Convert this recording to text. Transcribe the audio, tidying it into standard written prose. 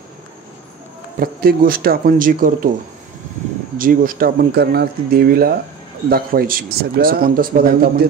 प्रत्येक गोष्ट आपण जी करतो, जी गोष्ट आपण करणार ती देवीला दाखवायची. सगळा कोणताच पदार्थ आपण.